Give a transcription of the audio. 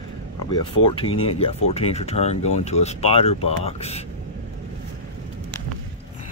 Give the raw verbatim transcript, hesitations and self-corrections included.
Probably a fourteen inch, yeah, fourteen inch return going to a spider box.